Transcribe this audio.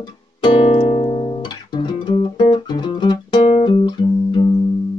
(no speech)